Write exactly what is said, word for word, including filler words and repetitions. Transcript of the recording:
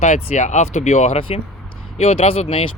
Презентація Автобіографі. І одразу до неї ж.